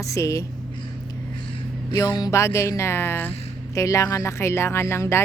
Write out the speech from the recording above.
Kasi yung bagay na kailangan na kailangan ng